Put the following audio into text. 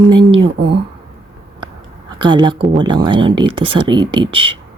Tingnan nyo, oh. Akala ko walang ano dito sa Redditch.